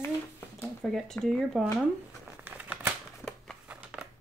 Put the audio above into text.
Don't forget to do your bottom.